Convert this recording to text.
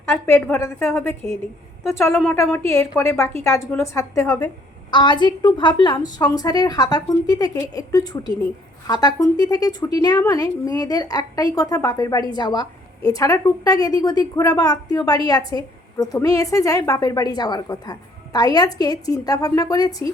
আর পেট ভরাতে হবে, খেয়ে নিই। তো চলো মোটামুটি এরপরে বাকি কাজগুলো সারতে হবে। আজ একটু ভাবলাম সংসারের হাতাখুন্তি থেকে একটু ছুটি নেই। হাতাখুন্তি থেকে ছুটি নেওয়া মানে মেয়েদের একটাই কথা, বাপের বাড়ি যাওয়া। এছাড়া টুকটাক এদিক ওদিক ঘোরা বা আত্মীয় বাড়ি আছে, প্রথমে এসে যায় বাপের বাড়ি যাওয়ার কথা। তাই আজকে চিন্তা ভাবনা করেছি।